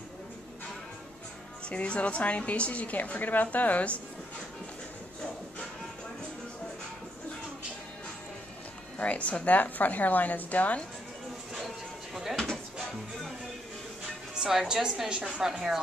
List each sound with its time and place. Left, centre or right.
1.7 s a woman's voice: left
8.9 s a woman's voice: left
11.5 s a sound: centre
14.3 s a woman's voice: centre